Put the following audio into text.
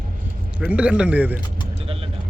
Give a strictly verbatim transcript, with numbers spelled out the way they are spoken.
ரெண்டு கண்டண்டு இது. ரெண்டு கல்லண்டா.